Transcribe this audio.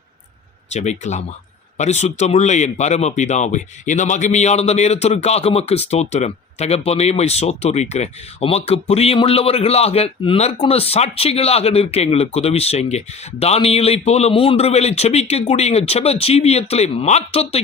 ஜெபிக்கலாமா? பரிசுத்தமுள்ள என் பரம பிதாவே, இந்த மகிமையான நேரத்திற்காக உமக்கு ஸ்தோத்திரம். தகப்பனே, உம்மை ஸ்தோத்தரிக்கிறேன். உமக்கு பிரியமுள்ளவர்களாக நற்குண சாட்சிகளாக நிற்க எங்களுக்கு உதவி செய்யுங்க. தானியேலை போல மூன்று வேளை செபிக்கக்கூடிய எங்க செப ஜீவியத்திலே மாற்றத்தை.